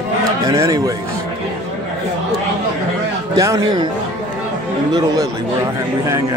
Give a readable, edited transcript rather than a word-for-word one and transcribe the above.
And anyways, down here in Little Italy, where we hang